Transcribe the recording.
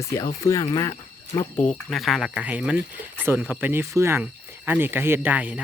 สิเอาเฟืองมาปกนะคะ แล้วก็ให้มันส้นเข้าไปในเฟือง อันนี้ก็เฮ็ดได้นะ